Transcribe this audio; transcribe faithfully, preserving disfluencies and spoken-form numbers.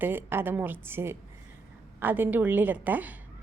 അത് മുറിച്ച് അതിന്റെ ഉള്ളിലത്തെ.